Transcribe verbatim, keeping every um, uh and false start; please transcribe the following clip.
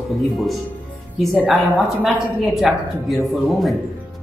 Bush. He said, I am automatically attracted to beautiful women.